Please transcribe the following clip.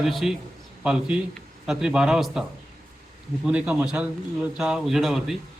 दिवशी पालखी रात्री 12 वाजता इथून एका मशालच्या उजेडावरती.